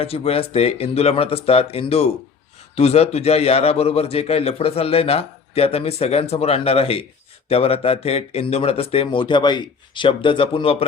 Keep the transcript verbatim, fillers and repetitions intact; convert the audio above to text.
वेळ असते. इंदूला म्हणत असतात, इंदू, तुझं तुझ्या याराबरोबर जे काही लफडं चाललंय ना, ते आता मी सगळ्यांसमोर आणणार आहे. त्यावर आता थेट इंदू म्हणत असते, मोठ्या बाई, शब्द जपून वापरा.